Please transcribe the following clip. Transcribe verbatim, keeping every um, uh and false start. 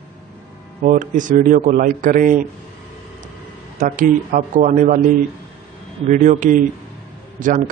और इस वीडियो को लाइक करें ताकि आपको आने वाली वीडियो की जानकारी।